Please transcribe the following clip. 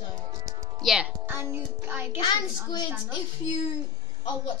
Yeah. And you, I guess. And squids, if you are watching.